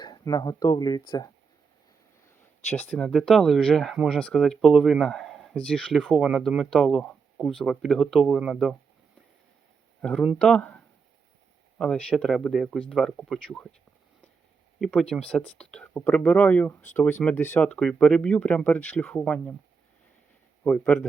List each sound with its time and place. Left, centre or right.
0.0 s speech: centre
2.6 s speech: centre
10.0 s speech: centre
14.8 s speech: centre
20.7 s speech: centre